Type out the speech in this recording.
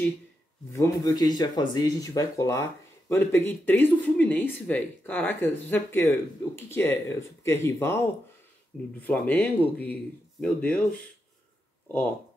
Vamos ver o que a gente vai fazer, a gente vai colar. Mano, eu peguei 3 do Fluminense, velho. Caraca, sabe porque... O que que é? Sabe porque é rival do Flamengo? Que... Meu Deus. Ó.